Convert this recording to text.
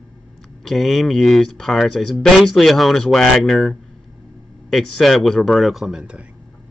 Game used Pirates. It's basically a Honus Wagner, except with Roberto Clemente.